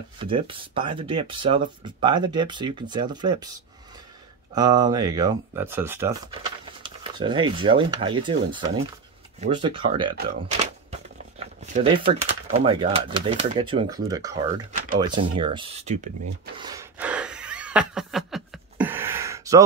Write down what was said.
The dips, buy the dips, buy the dips so you can sell the flips. There you go. That says stuff. Said, hey, Joey, how you doing, Sonny? Where's the card at, though? Did they forget? Oh, my God. Did they forget to include a card? Oh, it's in here. Stupid me. So